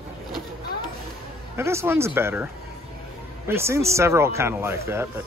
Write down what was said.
Now this one's better. We've seen several kind of like that, but